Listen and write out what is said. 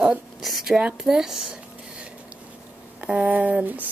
Unstrap this and